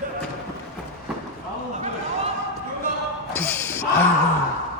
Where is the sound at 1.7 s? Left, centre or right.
Right.